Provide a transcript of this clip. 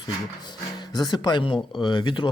Засипаємо відро.